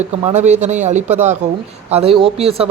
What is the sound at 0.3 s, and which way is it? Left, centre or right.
Speech, right.